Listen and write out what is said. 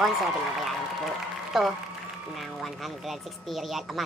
So, binabayaran ko po ito ng 160 riyal a month.